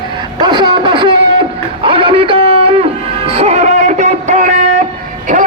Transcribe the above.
পাশাপাশি আগামীকাল সোহরাওয়ার্দী উদ্যানে।